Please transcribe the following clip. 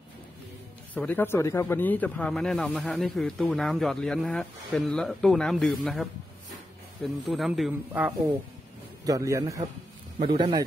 สวัสดีครับ สวัสดีครับ วันนี้จะพามาแนะนำนะฮะนี่คือตู้น้ำหยอดเหรียญนะฮะเป็นตู้น้ำดื่มนะครับ เป็นตู้น้ำดื่ม RO หยอดเหรียญนะครับ มาดูด้านใน